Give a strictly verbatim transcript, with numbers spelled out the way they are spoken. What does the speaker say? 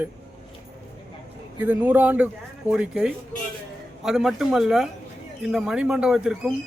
இது நூறாண்டு கோரிக்கை. அது மட்டுமல்ல, இந்த மணிமண்டபத்திற்கும்.